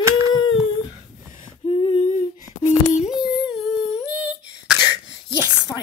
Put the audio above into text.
Yes, finally.